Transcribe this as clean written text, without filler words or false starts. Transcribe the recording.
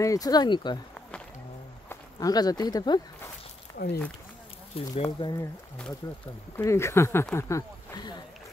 아니, 초장님 거야. 안 가져왔대, 휴대폰? 아니, 지금 매우장이 안 가져왔잖아. 그러니까.